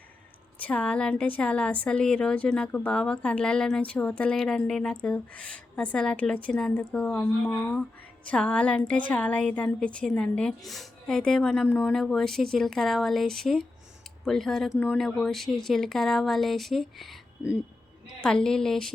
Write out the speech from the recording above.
చాలా అంటే చాలా. అసలు ఈరోజు నాకు బావ కళ్ళల్లో నుంచి పోతలేడండి నాకు. అసలు అట్లా వచ్చినందుకు అమ్మో చాలా అంటే చాలా ఇది అనిపించిందండి. అయితే మనం నూనె పోసి జీలకర్ర ఆవాలు వేసి, పులిహోరకు నూనె పోసి జీలకర్ర ఆవాలు వేసి, పల్లీలు వేసి.